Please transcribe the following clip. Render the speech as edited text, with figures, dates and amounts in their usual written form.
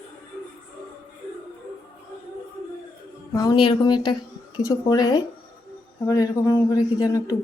মামুনি এরকমই একটা কিছু করে, তারপর এরকম করে কি যেন একটু।